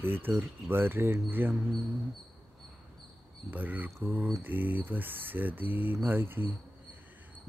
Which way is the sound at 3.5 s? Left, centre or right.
Right.